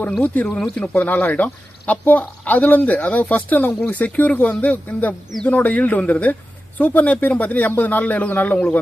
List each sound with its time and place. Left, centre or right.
0.2 s speech: left
0.6 s speech: centre
1.0 s speech: left